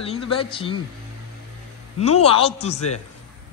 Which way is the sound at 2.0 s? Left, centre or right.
Centre.